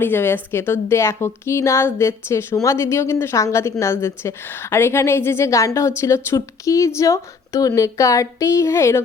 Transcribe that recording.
যাবে আজকে। তো দেখো কি নাচ দিচ্ছে, সুমা দিদিও কিন্তু সাংঘাতিক নাচ দিচ্ছে। আর এখানে এই যে যে গানটা হচ্ছিল ছুটকি জো তুনে কাটি হ্যাঁ, এরকম।